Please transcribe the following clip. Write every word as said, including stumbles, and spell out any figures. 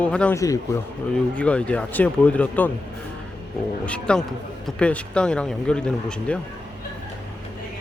화장실이 있고요. 여기가 이제 아침에 보여드렸던 뭐 식당 부, 뷔페 식당이랑 연결이 되는 곳인데요.